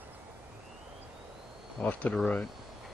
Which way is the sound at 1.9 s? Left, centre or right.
Centre.